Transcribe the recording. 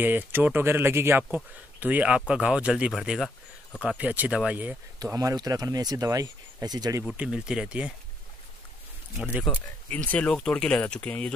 ये चोट वगैरह लगेगी आपको तो ये आपका घाव जल्दी भर देगा और काफ़ी अच्छी दवाई है। तो हमारे उत्तराखंड में ऐसी दवाई, ऐसी जड़ी बूटी मिलती रहती है। और देखो इनसे लोग तोड़ के ले जा चुके हैं। ये जो।